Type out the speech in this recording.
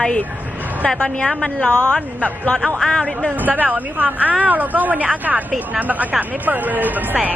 แต่ตอนนี้มันร้อนแบบร้อนอ้าวๆนิดนึง จะแบบว่ามีความอ้าวแล้วก็วันนี้อากาศปิดนะแบบอากาศไม่เปิดเลยแบบแสง